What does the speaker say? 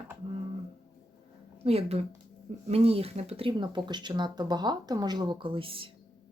Ну, якби мені їх не потрібно поки що надто багато, можливо, колись.